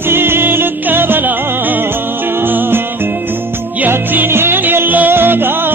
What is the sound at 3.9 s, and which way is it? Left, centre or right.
Music, right.